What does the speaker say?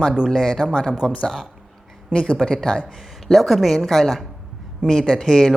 มาดูแล ถ้ามาทำความสะอาด นี่คือประเทศไทย แล้วเขมรใครล่ะ มีแต่เทล